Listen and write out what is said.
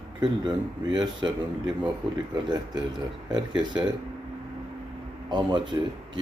Küllün müyesserun lima hulika leh derler. Herkese amacı,